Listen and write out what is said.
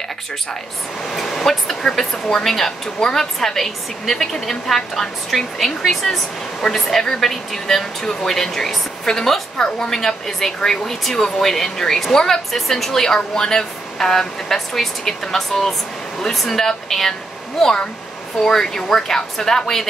Exercise. What's the purpose of warming up? Do warm-ups have a significant impact on strength increases, or does everybody do them to avoid injuries? For the most part, warming up is a great way to avoid injuries. Warm-ups essentially are one of the best ways to get the muscles loosened up and warm for your workout. So that way